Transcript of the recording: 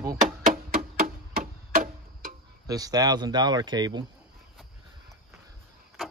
This $1,000 cable.